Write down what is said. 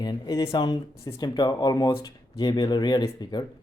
এই যে সাউন্ড সিস্টেমটা almost JBL rear speaker.